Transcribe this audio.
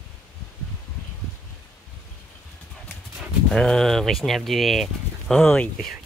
Åh, vad snabb du är. Oj.